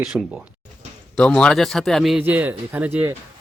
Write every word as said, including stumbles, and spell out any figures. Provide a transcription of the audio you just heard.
শুনবো। তো মহারাজের সাথে আমি এই যে এখানে যে।